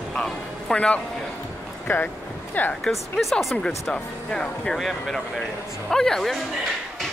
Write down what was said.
Up. Point up? Yeah. Okay. Yeah, because we saw some good stuff. Yeah, here. We haven't been over there yet, so. Oh yeah, we haven't.